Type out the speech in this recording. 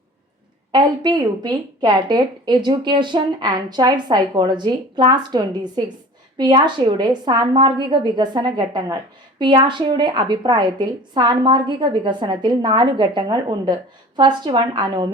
LP UP KTET Education and Child Psychology, class 26. പിയാഷെയുടെ സാൻമാർഗിക വികസന ഘട്ടങ്ങൾ. പിയാഷെയുടെ അഭിപ്രായത്തിൽ സാൻമാർഗിക വികസനത്തിൽ നാലു ഘട്ടങ്ങൾ ഉണ്ട്. First one, anomic.